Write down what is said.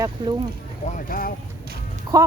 คุณลุง ของเช้า ของ